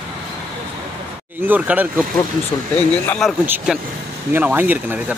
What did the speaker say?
இங்கே ஒரு கடை இருக்குது புரோட்டின்னு சொல்லிட்டு, இங்கே நல்லாயிருக்கும் சிக்கன். இங்கே நான் வாங்கியிருக்கேன் நிறைய தடவை.